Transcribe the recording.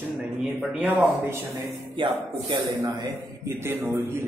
नहीं है, बट यहाँ बाउंडेशन है कि आपको क्या लेना है, इथेनॉल ही।